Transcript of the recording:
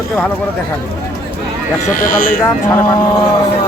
ভালো করে দেখান। 143 দাম, 5.5।